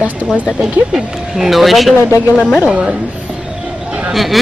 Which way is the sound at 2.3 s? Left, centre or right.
Left.